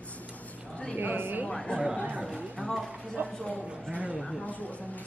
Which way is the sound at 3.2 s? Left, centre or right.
Right.